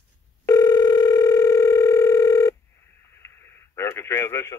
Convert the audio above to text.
American Transmission.